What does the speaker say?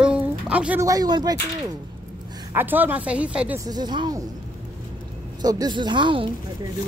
Rule. Uncle Jimmy, why you want to break the rule? I told him, I said, he said this is his home. So this is home. I can't do